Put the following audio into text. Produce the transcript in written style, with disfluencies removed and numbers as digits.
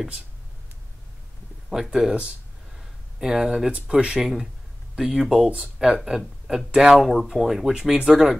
Like this, and it's pushing the U-bolts at a downward point, which means they're going to